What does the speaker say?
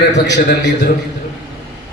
ಪಕ್ಷದಲ್ಲಿದ್ದರು.